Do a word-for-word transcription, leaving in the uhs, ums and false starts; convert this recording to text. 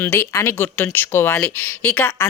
అని గుర్తుంచుకోవాలి. ఇక.